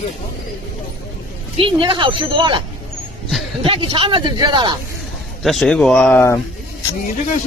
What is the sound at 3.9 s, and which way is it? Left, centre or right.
Speech, right.